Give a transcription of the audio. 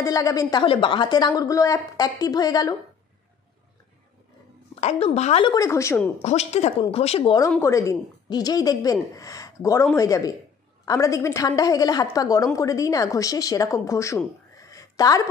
লাগাবেন, তাহলে বাঁ হাতের আঙুলগুলো অ্যাক্টিভ হয়ে গেল। একদম ভালো করে ঘষুন, ঘষতে থাকুন, ঘষে গরম করে দিন, নিজেই দেখবেন গরম হয়ে যাবে। আমরা দেখবেন ঠান্ডা হয়ে গেলে হাত পা গরম করে দিই না ঘষে, সেরকম ঘষুন। তারপর।